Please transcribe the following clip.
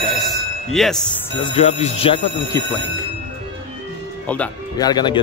Guys. Yes, let's grab this jackpot and keep playing. Hold on, we are gonna get